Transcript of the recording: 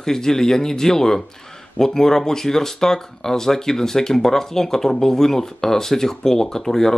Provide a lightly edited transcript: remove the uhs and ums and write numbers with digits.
Изделий я не делаю. Вот мой рабочий верстак закидан всяким барахлом, который был вынут с этих полок, которые я